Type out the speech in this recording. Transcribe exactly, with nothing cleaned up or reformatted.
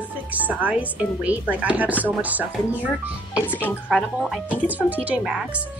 Perfect size and weight. Like, I have so much stuff in here. It's incredible. I think it's from T J Maxx.